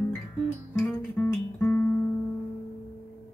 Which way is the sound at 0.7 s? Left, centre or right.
Centre.